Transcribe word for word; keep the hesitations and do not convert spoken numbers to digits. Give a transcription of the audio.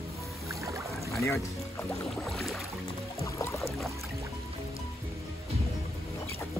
Maakt niet uit.